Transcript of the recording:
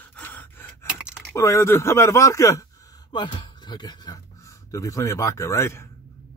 What am I gonna do? I'm out of vodka. Okay. There'll be plenty of vodka, right?